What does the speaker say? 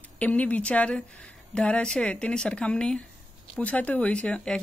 એમની વિચારધારા છે તેની સરખામણી પૂછાતી હોય છે.